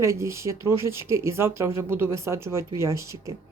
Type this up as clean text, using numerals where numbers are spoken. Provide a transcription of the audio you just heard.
Ще трошечки, і завтра вже буду висаджувати у ящики.